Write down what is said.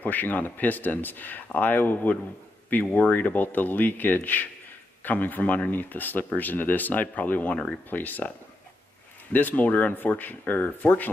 Pushing on the pistons. I would be worried about the leakage coming from underneath the slippers into this, and I'd probably want to replace that. This motor, unfortunately,